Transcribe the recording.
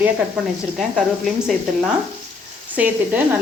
Cut பண்ணி வச்சுருக்கேன். கருவேப்பிலையும் சேர்த்துடலாம். சேர்த்துட்டு நல்லா.